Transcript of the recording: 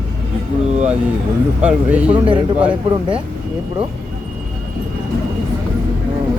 ఇప్పుడు అది 2 రూపాయలు పోయి ఎప్పుడు ఉండే 2 రూపాయలు? ఎప్పుడు ఉండే? ఎప్పుడు?